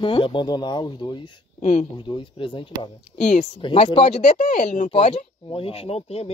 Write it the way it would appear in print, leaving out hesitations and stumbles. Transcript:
E abandonar os dois presentes lá, né? Isso. Mas pode deter ele, não pode? A gente não tem.